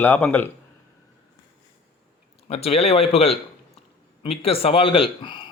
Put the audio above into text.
லாபங்கள் மற்றும் வேலைவாய்ப்புகள் மிக்க சவால்கள்.